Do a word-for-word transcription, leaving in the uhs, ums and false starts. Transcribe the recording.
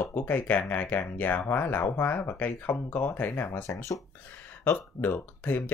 Của cây càng ngày càng già hóa, lão hóa và cây không có thể nào mà sản xuất được thêm.